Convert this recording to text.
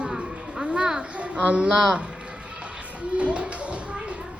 Ana. Anla.